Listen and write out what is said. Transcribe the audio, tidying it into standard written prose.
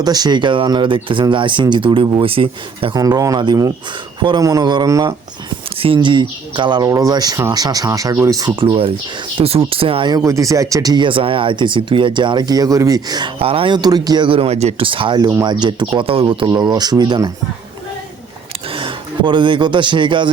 কথা সেই কাজ আপনারা দেখতেছেন যে I CNG তুড়ি বইছি, এখন রওনা দিমু। পরে মনে করেন না সিএনজি কালার ওড়ো যায় শাঁসা শাঁসা করে ছুটলো আর। তো ছুটছে, আমিও কইতেছি আচ্ছা ঠিক আছে আমি আইতেছি, তুই আজ আরে কিয়া করবি আর আমিও তোর কিয়া করে মাঝে একটু ছাইলো, মাঝে একটু কথা হইব তোর লগে, অসুবিধা নাই। পরে যে কথা সেই কাজ।